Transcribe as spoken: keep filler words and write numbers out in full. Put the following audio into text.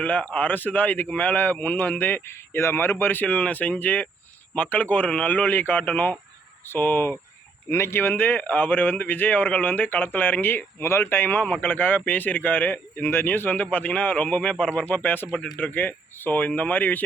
அரசு தான் இதுக்கு மேலே முன் வந்து இதை மறுபரிசீலனை செஞ்சு மக்களுக்கு ஒரு நல்வழி காட்டணும். ஸோ இன்றைக்கி வந்து அவர் வந்து விஜய் அவர்கள் வந்து களத்தில் இறங்கி முதல் டைமாக மக்களுக்காக பேசியிருக்காரு. இந்த நியூஸ் வந்து பார்த்திங்கன்னா ரொம்பவுமே பரபரப்பாக பேசப்பட்டுருக்கு. ஸோ இந்த மாதிரி விஷயம்.